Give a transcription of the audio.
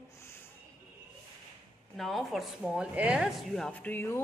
Now for small s, you have to